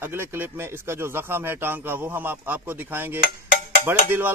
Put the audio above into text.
अगले क्लिप में इसका जो जख्म है टांग का वो हम आपको दिखाएंगे। बड़े दिल वाला।